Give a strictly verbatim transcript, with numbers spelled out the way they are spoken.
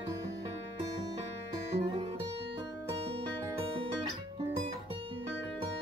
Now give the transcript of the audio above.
(no speech)